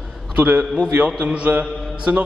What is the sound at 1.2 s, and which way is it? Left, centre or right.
Speech, right.